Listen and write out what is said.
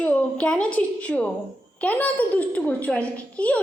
কেন চিচ্ছ? কেন এত দুষ্টু করছো আজকে? কী?